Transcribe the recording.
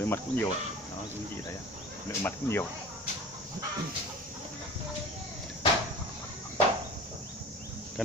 Mật cũng nhiều ạ. Đó, quý anh chị thấy ạ. Lượng mật cũng nhiều. Cái